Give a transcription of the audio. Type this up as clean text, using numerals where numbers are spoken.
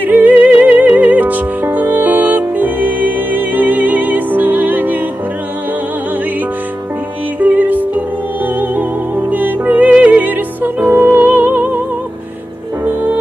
Річ, а пісень грай, мір струни, мір сну.